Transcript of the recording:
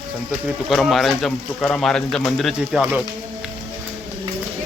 संत श्री तुकाराम महाराजांच्या मंदिराच्या इथे आलो.